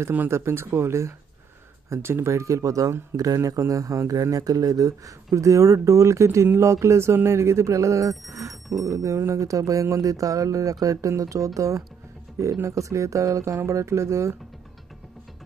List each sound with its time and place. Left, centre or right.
0.3 s speech: right